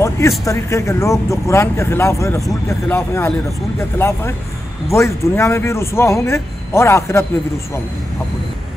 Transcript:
और इस तरीके के लोग जो कुरान के ख़िलाफ़ हैं, रसूल के ख़िलाफ़ हैं, आले रसूल के ख़िलाफ़ हैं, वो इस दुनिया में भी रुसवा होंगे और आखिरत में भी रुसवा होंगे। आप।